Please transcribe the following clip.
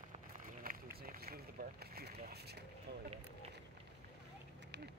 You don't have to the same as soon as the bark is peeled off. Oh yeah.